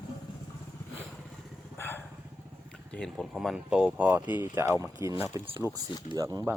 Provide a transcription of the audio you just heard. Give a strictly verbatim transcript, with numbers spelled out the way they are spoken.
จะเห็นผลของมันโตพอที่จะเอามากินนะเป็นลูกสีเหลืองบ้าง